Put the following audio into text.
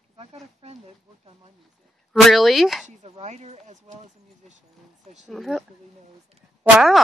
I've got a friend that worked on my music. Really? She's a writer as well as a musician, and so she really knows. Wow.